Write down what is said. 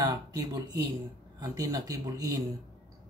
Cable in, antenna cable in.